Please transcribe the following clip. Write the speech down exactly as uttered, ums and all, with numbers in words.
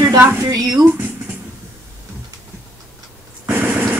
Doctor U.